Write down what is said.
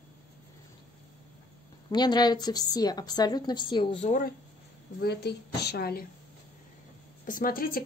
Мне нравятся все, абсолютно все узоры в этой шали. Посмотрите,